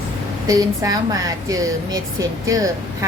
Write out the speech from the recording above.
ตื่นเช้ามาเจอเมสเซนเจอร์